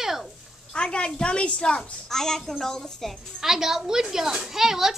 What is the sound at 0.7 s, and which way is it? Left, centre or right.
A woman's voice, centre.